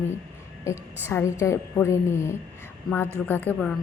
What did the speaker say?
এক শাড়িটা পরে নিয়ে মা দুর্গাকে বরণ।